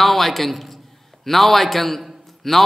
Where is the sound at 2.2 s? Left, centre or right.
Centre.